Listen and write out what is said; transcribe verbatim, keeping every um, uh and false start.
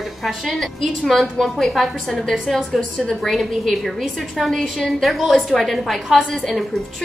Depression. Each month, one point five percent of their sales goes to the Brain and Behavior Research Foundation. Their goal is to identify causes and improve treatment.